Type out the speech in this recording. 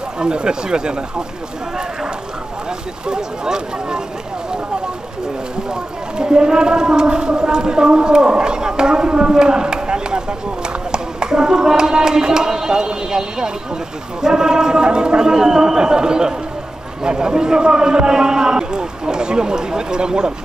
शिवसेना। शिवमूर्तिको एउटा मोडल।